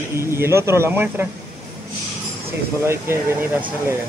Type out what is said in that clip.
Y el otro, la muestra. Sí, solo hay que venir a hacerle.